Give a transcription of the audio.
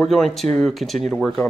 We're going to continue to work on